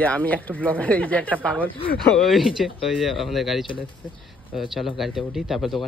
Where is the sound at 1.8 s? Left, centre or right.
Left.